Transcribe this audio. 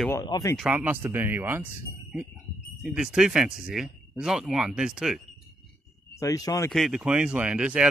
I think Trump must have been here once. There's two fences here. There's not one, there's two. So he's trying to keep the Queenslanders out